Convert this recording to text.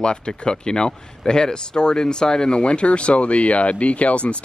left to cook, you know. They had it stored inside in the winter, so the decals and stuff